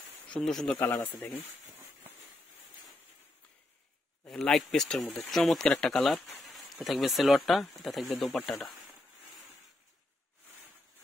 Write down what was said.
সুন্দর সুন্দর কালার আছে দেখেন, লাইট পেস্টের মধ্যে চমৎকার একটা কালার। এটা থাকবে সেলোয়ারটা, এটা থাকবে দোপাট্টাটা।